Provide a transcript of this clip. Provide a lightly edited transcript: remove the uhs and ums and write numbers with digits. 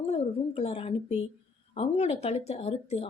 அவங்கள ஒரு ரூம்குள்ளார அனுப்பி அவங்களோட கழுத்தை அறுத்து.